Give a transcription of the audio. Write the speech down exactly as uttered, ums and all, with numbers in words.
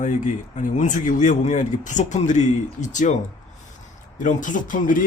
여기 아니 온수기 위에 보면 이렇게 부속품들이 있죠. 이런 부속품들이.